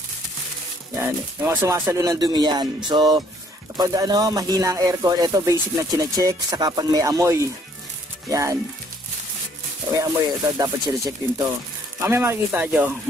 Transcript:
Yan, yung mga sumasalo ng dumi yan. So, kapag ano, mahina ang aircon, ito basic na chine-check, saka pag may amoy. Yan. May amoy, ito dapat chine-check din to. Mamaya makikita nyo.